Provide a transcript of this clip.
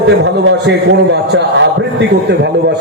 ভালোবাসে, কোনো বাচ্চা আবৃত্তি করতে ভালোবাসে।